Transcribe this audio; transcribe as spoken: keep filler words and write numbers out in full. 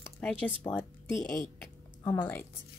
But I just bought the egg omelette.